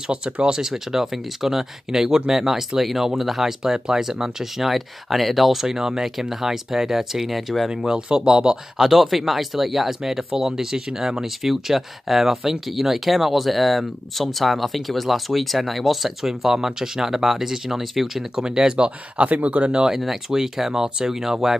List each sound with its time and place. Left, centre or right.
0.0 s speech: right; by 7.7 s centre
7.7 s speech: centre
18.4 s speech: centre
19.2 s speech: right
19.9 s speech: centre